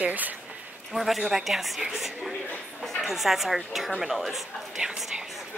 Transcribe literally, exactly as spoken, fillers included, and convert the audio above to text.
And we're about to go back downstairs because that's our terminal is downstairs.